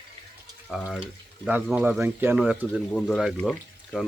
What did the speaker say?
আর Dutch Bangla bank কেন এতদিন বন্ধ রাখলো? কারণ